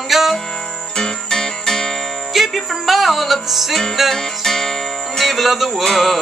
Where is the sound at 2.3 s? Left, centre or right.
Centre.